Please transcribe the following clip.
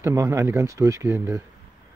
Machen eine ganz durchgehende.